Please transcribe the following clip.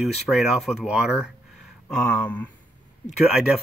Do spray it off with water. I definitely